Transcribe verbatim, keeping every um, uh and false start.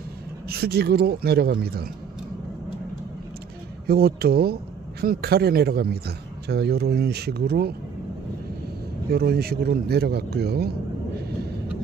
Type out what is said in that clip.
수직으로 내려갑니다. 이것도 한 칼에 내려갑니다. 자, 요런 식으로 요런 식으로 내려갔고요.